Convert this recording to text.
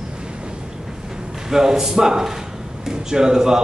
והעוצמה של הדבר.